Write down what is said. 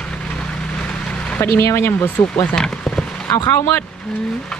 พอดีแม่ว่ายังบ่สุกว่าซั่นเอาเข้าหมด